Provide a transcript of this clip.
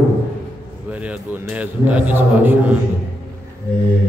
O vereador Neso está despachando.